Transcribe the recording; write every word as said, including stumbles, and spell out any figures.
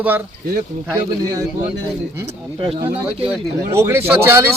એક રૂપિયો બી નહીં આપ્યો ને. ઓગણીસો ચાલીસ.